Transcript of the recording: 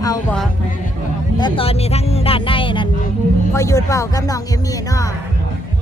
เอาบ่ แต่ตอนนี้ทั้งด้านในนั่น พ่อยุทธเว้ากับน้องเอมี่เนาะ